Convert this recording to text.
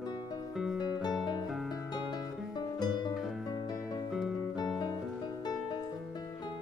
(no speech)